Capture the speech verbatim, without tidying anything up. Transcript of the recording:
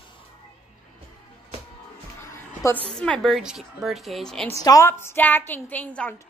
But this is my bird, bird cage. And stop stacking things on